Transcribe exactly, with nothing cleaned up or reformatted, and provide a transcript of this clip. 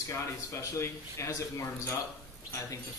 Scotty especially, as it warms up, I think the